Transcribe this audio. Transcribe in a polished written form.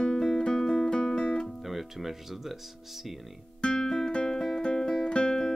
Then we have two measures of this, C and E.